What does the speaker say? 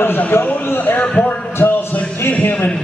Go to the airport in Tulsa, get him and